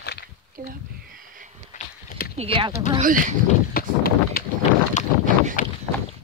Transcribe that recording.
Get up here. You get out of the road.